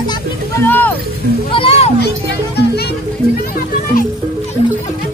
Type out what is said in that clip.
Bolo. Bolo.